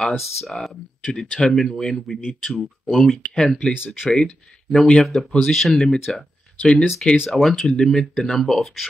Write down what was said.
us to determine when we can place a trade. And then we have the position limiter. So in this case, I want to limit the number of